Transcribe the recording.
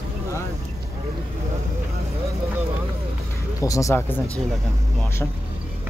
98-yil ekan mashina.